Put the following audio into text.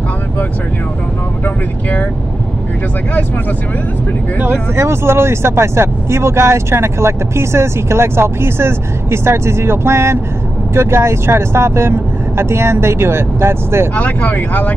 Comic books or, you know, don't know, don't really care. You're just like, I just want to go see it. It's pretty good. No, it was literally step by step. Evil guy's trying to collect the pieces. He collects all pieces. He starts his evil plan. Good guys try to stop him. At the end, they do it. That's it. I like how.